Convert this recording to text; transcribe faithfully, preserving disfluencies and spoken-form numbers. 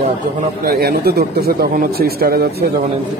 যখন আপনার এনওতে ধরতেছে তখন হচ্ছে স্টারে যাচ্ছে, যখন এনসি।